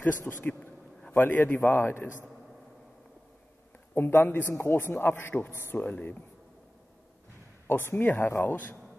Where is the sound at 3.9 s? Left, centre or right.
Left.